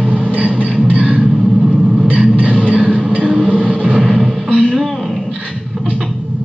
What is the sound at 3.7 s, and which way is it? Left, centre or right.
Vehicle, right.